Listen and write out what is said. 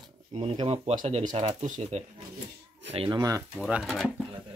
Mun ke mah puasa jadi 100 ya teh. Ayeuna mah murah we.